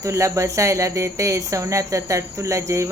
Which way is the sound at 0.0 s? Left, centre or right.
Right.